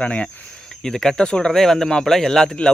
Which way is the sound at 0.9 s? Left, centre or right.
Centre.